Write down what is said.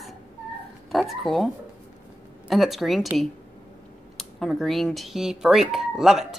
That's cool. And it's green tea. I'm a green tea freak. Love it.